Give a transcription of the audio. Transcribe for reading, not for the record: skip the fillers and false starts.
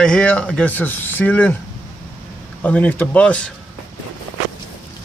Right here against the ceiling, underneath the bus.